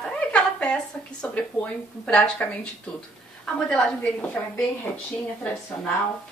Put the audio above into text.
É aquela peça que sobrepõe com praticamente tudo. A modelagem dele então é bem retinha, tradicional.